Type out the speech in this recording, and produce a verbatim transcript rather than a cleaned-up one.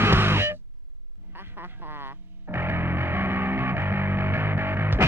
Ha ha ha.